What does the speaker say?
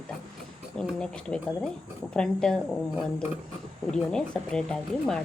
ಅಂತ. ಇನ್ನು ನೆಕ್ಸ್ಟ್ ಬೇಕಾದರೆ ಫ್ರಂಟ್ ಒಂದು ವಿಡಿಯೋನೇ ಸಪ್ರೇಟಾಗಿ ಮಾಡಿ.